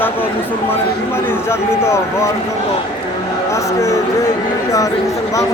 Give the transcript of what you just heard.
মুসলমানের ইমানি জাগৃত হওয়ার জন্য আজকে যে ভূমিকা রেখেছেন।